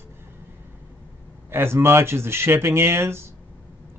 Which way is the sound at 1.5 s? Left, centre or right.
Right.